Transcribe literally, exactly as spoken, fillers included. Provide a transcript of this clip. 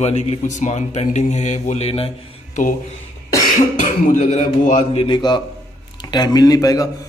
दिवाली के लिए कुछ सामान पेंडिंग है वो लेना है, तो मुझे लग रहा है वो आज लेने का टाइम मिल नहीं पाएगा।